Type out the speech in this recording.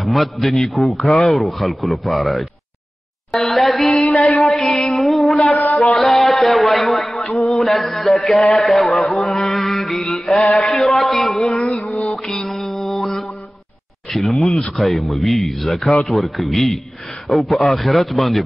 رحمت د نیکوکارو خلکو لپاره. الذين يقيمون الصلاة ويؤتون الزكاة وهم بالآخرة هم يوقنون. چې لمونځ قایموي، زکات ورکوي او په آخرت باندې.